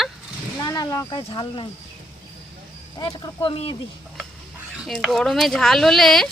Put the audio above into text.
না না, লঙ্কায় ঝাল নাই, এটা একটু কমিয়ে দিই। গরমে ঝাল হলে।